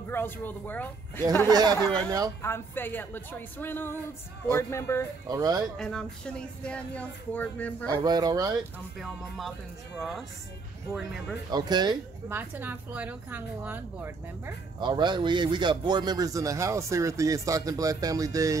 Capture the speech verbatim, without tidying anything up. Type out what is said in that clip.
Girls Rule the World. Yeah, who do we have here right now? I'm Fayette Latrice Reynolds, board member. All right. And I'm Shanice Daniels, board member. All right, all right. I'm Velma Moppins Ross, board member. Okay. Martin R. Floyd O'Connell, board member. All right, we, we got board members in the house here at the Stockton Black Family Day.